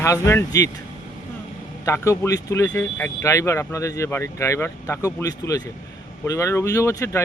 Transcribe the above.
Husband Jeet, তাকেও police তুলেছে। এক ড্রাইভার, আপনাদের যে বাড়ির ড্রাইভার, তাকেও পুলিশ তুলেছে। পরিবারের অভিযোগ হচ্ছে।